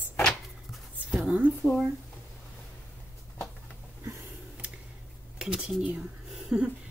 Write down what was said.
This fell on the floor. Continue.